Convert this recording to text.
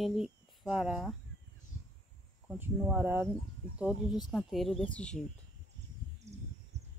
Ele fará, continuará em todos os canteiros desse jeito.